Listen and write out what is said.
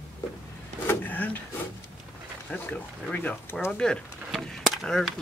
And let's go. There we go. We're all good. And our